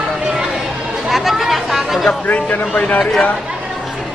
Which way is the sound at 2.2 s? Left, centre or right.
Left.